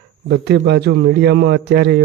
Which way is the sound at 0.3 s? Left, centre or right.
Right.